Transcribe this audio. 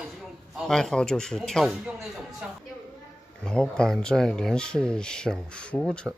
爱好就是跳舞。老板在联系小叔子。